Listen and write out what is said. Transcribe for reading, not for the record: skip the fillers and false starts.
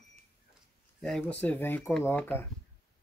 E aí você vem e coloca.